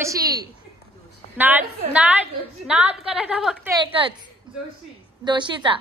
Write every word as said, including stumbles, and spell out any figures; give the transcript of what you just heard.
जोशी. नाद नाद नाद करायचा फक्त एकच, जोशीचा.